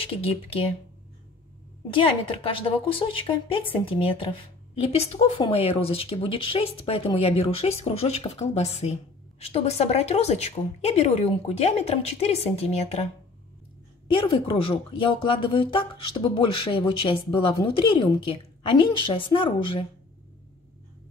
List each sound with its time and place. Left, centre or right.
0.0 s a woman's voice: left
1.9 s a woman's voice: centre